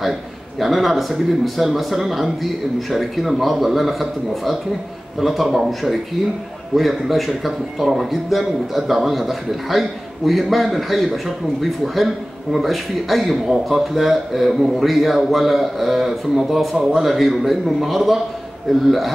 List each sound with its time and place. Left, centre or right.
0.6 s speech: centre